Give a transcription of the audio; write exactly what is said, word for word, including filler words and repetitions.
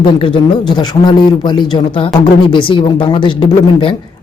ব্যাংকের জন্য, যথা সোনালী, রূপালী, জনতা, অগ্রণী, বেসিক এবং বাংলাদেশ ডেভেলপমেন্ট ব্যাংক।